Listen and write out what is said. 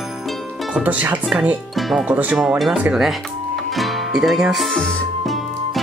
今年20日に、もう今年も終わりますけどね。いただきます。